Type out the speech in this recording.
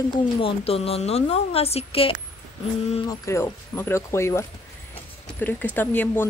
Tengo un montón, no, así que no creo que voy a llevar. Pero es que están bien bonitos.